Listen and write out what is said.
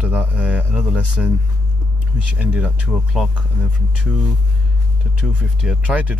After that, another lesson which ended at 2 o'clock, and then from 2 to 2:50 I tried to